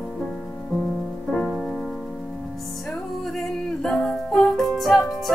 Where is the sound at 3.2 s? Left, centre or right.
Centre.